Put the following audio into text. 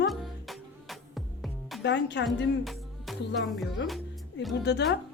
Ben kendim kullanmıyorum. Burada da.